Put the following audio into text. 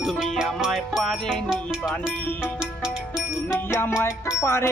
তুমি আমায় পারে নিবানি, তুমি আমায় পারে।